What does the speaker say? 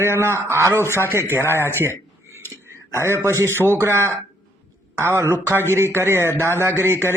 કર્યાના આરોપ સાથે ઘેરાયા છે. હવે પછી છોકરા આવા લુખ્ખાગીરી કરે, દાદાગીરી કરે.